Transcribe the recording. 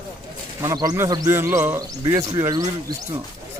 మన పలమనేరు సబ్ డివిజన్లో డిఎస్పీ రఘువీర్ విష్ణు.